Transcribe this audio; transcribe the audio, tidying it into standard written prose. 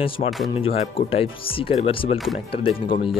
Smartphone में जो है आपको टाइप सी का रिवर्सिबल कनेक्टर देखने को मिल।